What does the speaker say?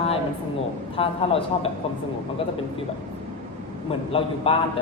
มันสงบ ถ้าเราชอบแบบความสงบมันก็จะเป็น feel แบบ เหมือนเราอยู่บ้านแต่